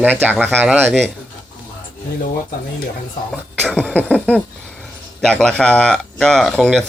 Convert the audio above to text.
นะจากราคาเท่าไหร่พี่ ไม่รู้ว่าตอนนี้เหลือ1,200 จากราคาก็คงจะ